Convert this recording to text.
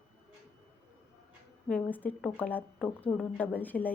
व्यवस्थित टोकाला टोक जोडून डबल शिलाई.